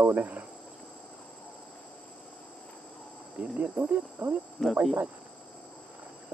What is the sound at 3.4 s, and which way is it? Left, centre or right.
Speech, right.